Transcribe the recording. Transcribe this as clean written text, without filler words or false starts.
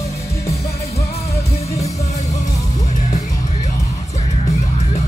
Within my heart, within my heart.